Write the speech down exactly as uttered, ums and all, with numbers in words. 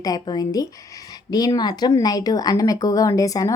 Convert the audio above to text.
అయిపోయింది. నేను మాత్రం నైట్ అన్నం ఎక్కువగా వండేసాను.